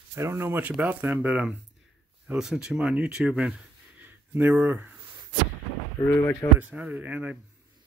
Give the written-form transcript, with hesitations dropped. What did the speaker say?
I don't know much about them, but I listened to them on YouTube, and I really liked how they sounded, and I